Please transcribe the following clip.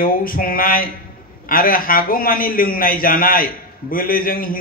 जौ संनाय आरो हागौमानि लोंनाय जानाय बोलोजों।